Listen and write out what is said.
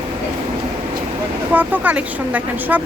কত কালেকশন দেখেন, সব।